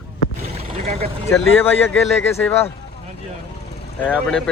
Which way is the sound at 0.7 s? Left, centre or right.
Right.